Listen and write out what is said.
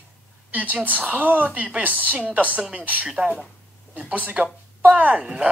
已经彻底被新的生命取代了。你不是一个半人。